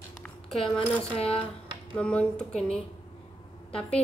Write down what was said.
Kayak mana saya membentuk ini. Tapi